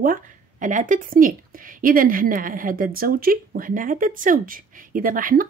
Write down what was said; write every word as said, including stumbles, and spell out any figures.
هو العدد اثنين. إذا هنا عدد زوجي وهنا عدد زوجي، إذا راح.